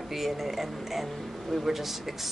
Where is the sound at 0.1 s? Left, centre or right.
Centre.